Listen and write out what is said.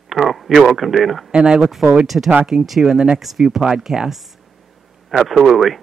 Oh, you're welcome, Dana. And I look forward to talking to you in the next few podcasts. Absolutely.